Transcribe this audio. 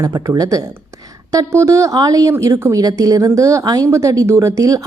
காணப்பட்டுள்ளது. தற்போது ஆலயம் இருக்கும் இடத்திலிருந்து 50 அடி தூரத்தில்.